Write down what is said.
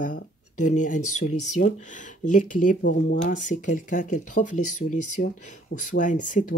Donner une solution. Les clés pour moi, c'est quelqu'un qui trouve les solutions ou soit une situation.